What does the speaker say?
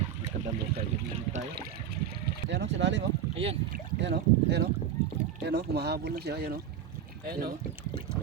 Nakadalawa kaagad na tayo. Ayan o, silalim oh. Ayan. Ayan oh, ayan oh. Ayan oh, humahabol na siya. Ayan oh. Ayan oh.